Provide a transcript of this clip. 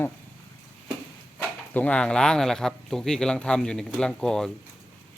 ตรงอ่างล้างนั่นแหละครับ ตรงที่กำลังทำอยู่นี่กำลังก่อ